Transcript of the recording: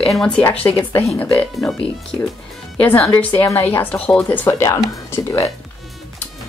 And once he actually gets the hang of it, it'll be cute. He doesn't understand that he has to hold his foot down to do it.